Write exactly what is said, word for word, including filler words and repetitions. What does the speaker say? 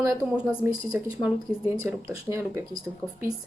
Tu można zmieścić jakieś malutkie zdjęcie lub też nie, lub jakiś tylko wpis.